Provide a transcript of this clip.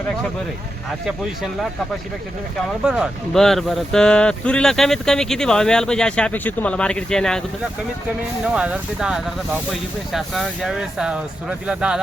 पेक्षा बरं आहे. आजच्या पोझिशनला कपाशीपेक्षा त्यापेक्षा आम्हाला बरं वाटतं. बरं, तर तुरीला कमीत कमी किती भाव मिळाला पाहिजे अशी अपेक्षा तुम्हाला मार्केटच्या येण्या अगोदर? तुला कमीत कमी 9,000 ते 10,000चा भाव पाहिजे, पण शासनाने ज्यावेळेस सुरुवातीला 10,000.